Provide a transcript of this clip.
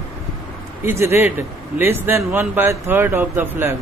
Is red less than 1/3 of the flag?